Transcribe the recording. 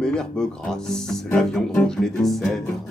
Et l'herbe grasse, la viande rouge, les desserts.